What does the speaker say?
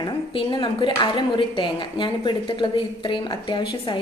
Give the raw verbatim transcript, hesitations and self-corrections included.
പിന്നെ നമുക്കൊരു അരമുറി തേങ്ങ, ഞാനിപ്പോൾ എടുത്തിട്ടുള്ളത് ഇത്രയും അത്യാവശ്യം സൈസ്.